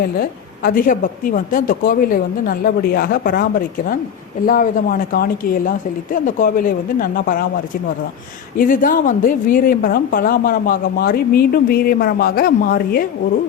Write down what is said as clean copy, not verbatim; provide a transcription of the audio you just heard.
மேலே அதிக பக்தி வந்து அந்த கோவிலை வந்து நல்லபடியாக பராமரிக்கிறான். எல்லா விதமான காணிக்கையெல்லாம் செலுத்தி அந்த கோவிலை வந்து நல்லா பராமரிச்சுன்னு வருதான். இதுதான் வந்து வீரை மரம் பலாமரமாக மாறி மீண்டும் வீரை மரமாக மாறிய ஒரு